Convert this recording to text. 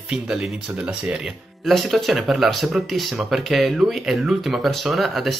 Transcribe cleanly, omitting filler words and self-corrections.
Fin dall'inizio della serie. La situazione per Lars è bruttissima perché lui è l'ultima persona ad essere